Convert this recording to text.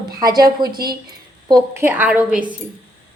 ভাজাভুজি পক্ষে আরও বেশি।